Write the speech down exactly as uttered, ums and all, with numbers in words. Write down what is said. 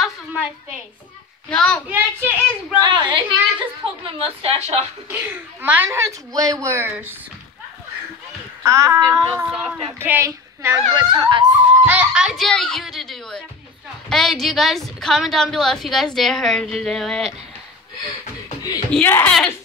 Off of my face. No. Your chair is broken. Oh, I think I just pulled my mustache off. Mine hurts way worse. Ah. Okay, now do it to us. I, I dare you to do it. Hey, do you guys comment down below if you guys dare her to do it? Yes!